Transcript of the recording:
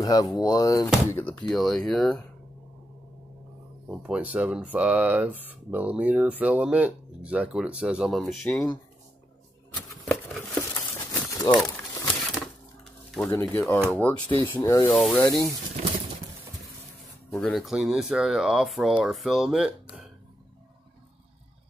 Have one, so you get the PLA here. 1.75 millimeter filament, exactly what it says on my machine. So we're going to get our workstation area all ready. We're going to clean this area off for all our filament.